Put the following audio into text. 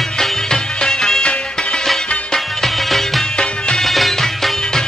(no speech)